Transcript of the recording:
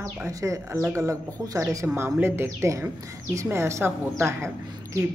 आप ऐसे अलग अलग बहुत सारे ऐसे मामले देखते हैं जिसमें ऐसा होता है कि।